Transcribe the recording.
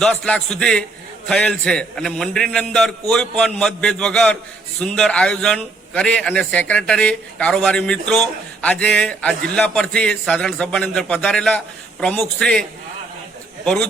10 લાખ સુધી થયેલ છે. અને મંડળીની અંદર કોઈ પણ મતભેદ વગર સુંદર આયોજન કરી અને સેક્રેટરી, કારોબારી મિત્રો આજે આ જિલ્લા પરથી સાધારણ સભાની અંદર પધારેલા પ્રમુખ શ્રી ભરૂચ.